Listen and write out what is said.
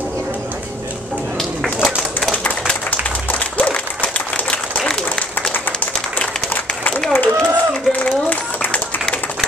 Thank you. We are the Whiskey Girls.